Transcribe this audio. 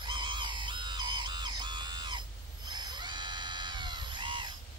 (no speech)